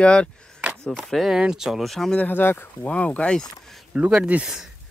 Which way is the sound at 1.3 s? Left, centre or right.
Centre.